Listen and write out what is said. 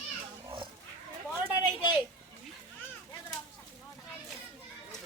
বড়টা এই দে।